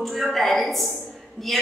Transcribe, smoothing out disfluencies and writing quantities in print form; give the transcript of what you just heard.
To your parents, dear.